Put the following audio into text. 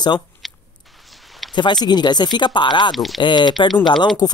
Você faz o seguinte, galera, você fica parado perto de um galão com o